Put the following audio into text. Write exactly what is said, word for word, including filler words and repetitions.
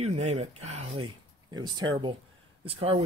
You name it. Golly, it was terrible. This car was.